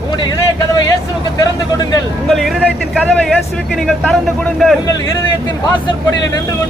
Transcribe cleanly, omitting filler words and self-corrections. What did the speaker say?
உங்களுடைய இதய கதவை இயேசுவுக்கு திறந்து கொடுங்கள். உங்கள் இருதயத்தின் கதவை இயேசுவுக்கு நீங்கள் திறந்து கொடுங்கள். உங்கள் இருதயத்தின் வாசற்படியில நின்று கொண்டு.